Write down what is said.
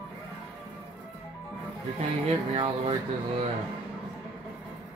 You can't hit me all the way to the left.